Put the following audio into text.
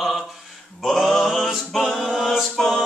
Busk, busk.